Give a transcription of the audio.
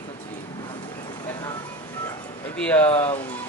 Country. And maybe.